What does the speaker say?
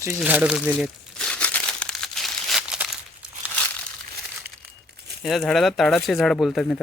झाडं रुजलेली आहेत. या झाडाला ताडाचे झाड बोलतात मित्र.